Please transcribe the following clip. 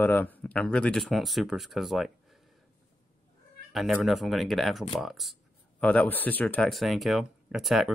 But I really just want supers because, like, I never know if I'm going to get an actual box. Oh, that was Sister Attack Saiyan Kale. Attack.